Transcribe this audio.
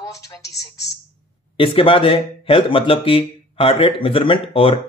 Of 26. इसके बाद है हेल्थ, मतलब कि heart rate measurement और